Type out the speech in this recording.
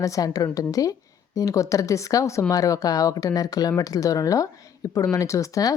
Centre ఉంటుంది. దీనికి ఉత్తర దిశగా సుమారు ఒక 1.5 కిలోమీటర్ల దూరంలో ఇప్పుడు మనం చూస్తున్న.